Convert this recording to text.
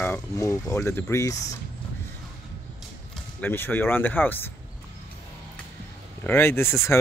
Move all the debris. Let me show you around the house. All right, this is how